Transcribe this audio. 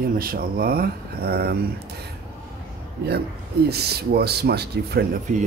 MashaAllah. Yeah, it was much different a few